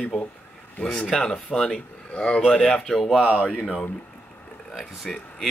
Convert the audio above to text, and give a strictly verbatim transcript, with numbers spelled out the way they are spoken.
People was Mm. kind of funny. Okay. But after a while, you know, like I said,